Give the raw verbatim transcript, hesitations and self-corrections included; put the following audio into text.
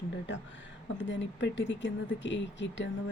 കേട്ടോ. അപ്പോൾ ഞാനിപ്പോൾ ഇട്ടിരിക്കുന്നത് ഈ കിറ്റ് എന്ന്.